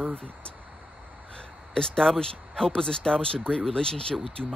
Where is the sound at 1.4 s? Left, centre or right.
Centre.